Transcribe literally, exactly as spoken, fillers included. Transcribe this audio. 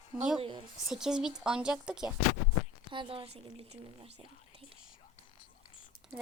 Niye Alıyoruz. sekiz bit oynayacaktık ya? Ha doğru, sekiz bitimiz var, sekiz bit.